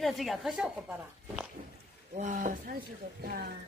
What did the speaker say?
저기 아카시아 꽃 봐라. 와, 산수 좋다.